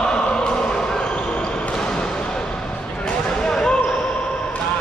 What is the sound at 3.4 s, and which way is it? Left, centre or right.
Basketball bounce, centre.